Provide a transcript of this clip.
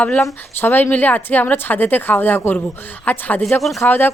ভাবলাম সবাই মিলে আজকে আমরা ছাদেতে খাওয়া দাওয়া করবো। আর ছাদে যখন খাওয়া দাওয়া।